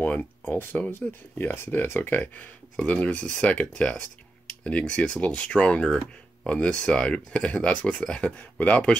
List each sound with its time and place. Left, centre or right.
0.0 s speech: left
2.7 s speech: centre